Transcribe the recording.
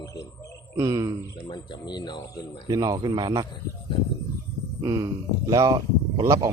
ขึ้น แล้วมันจะมีหน่อขึ้นมา มีหน่อขึ้นมานัก นักขึ้น แล้วผลลัพธ์ออก